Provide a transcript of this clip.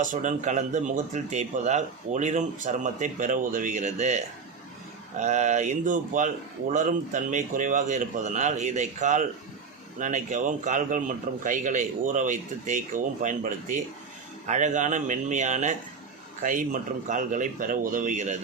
வாஷுடன் கலந்து முகத்தில் தேய்ப்பதால் ஒளிரும் சருமத்தை பெற உதவுகிறது. இந்துப்பால் உலரும் தன்மை குறைவாக இருப்பதனால் இதை கால் நனைக்கவும், கால்கள் மற்றும் கைகளை ஊற வைத்து தேய்க்கவும் பயன்படுத்தி அழகான மென்மையான கை மற்றும் கால்களை பெற உதவுகிறது.